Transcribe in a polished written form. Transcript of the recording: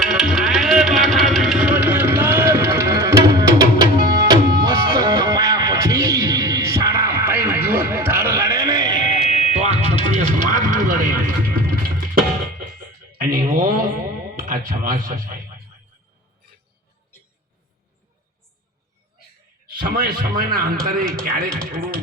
સાહેબ, આખા વિશ્વની અંદર મસ્તક કપાયા પછી 3.5 દિવસ ધડ લડે ને તો આ ક્ષત્રિય સમાજનું લડે. અને એવો આ સમાજ છે સાહેબ. સમય સમયના અંતરે ક્યારેક થોડું.